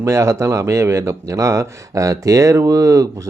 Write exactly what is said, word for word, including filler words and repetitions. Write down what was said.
உண்மையாகத்தான் அமைய வேண்டும். ஏன்னா தேர்வு.